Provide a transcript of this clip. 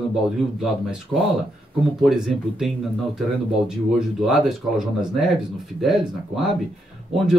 Baldio do lado de uma escola, como por exemplo tem no terreno baldio hoje do lado da escola Jonas Neves, no Fidelis, na Coab, onde